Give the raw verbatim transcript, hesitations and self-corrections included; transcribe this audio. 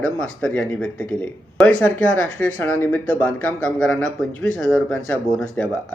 मास्तर यांनी व्यक्त केले. दिवाळीसारख्या राष्ट्रीय सणानिमित्त बांधकाम कामगारांना पंचवीस हजार रुपयांचा बोनस द्यावा.